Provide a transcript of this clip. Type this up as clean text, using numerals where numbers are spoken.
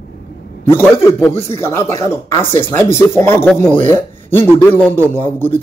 Because if a Bobrisky can have that kind of access, na be say former governor, him go dey London and we go dey.